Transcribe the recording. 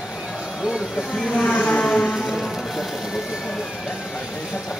どうですか、キャッチャーのご挑戦ですね。はい、キャッチャー。